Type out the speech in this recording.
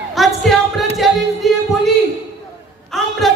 আজকে আমরা চ্যালেঞ্জ দিয়ে বলি, আমরা।